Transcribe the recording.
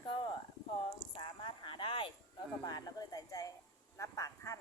ก็พอสามารถหาได้100 กว่าบาทเราก็เลยตัดสินใจรับปากท่าน